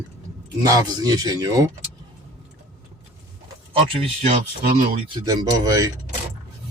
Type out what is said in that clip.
Na wzniesieniu. Oczywiście od strony ulicy Dębowej.